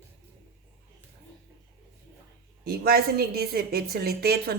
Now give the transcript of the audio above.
Ich weiß nicht, diese Spezialität von